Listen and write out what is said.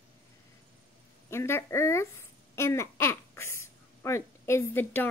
And the Earth and the X is the dark.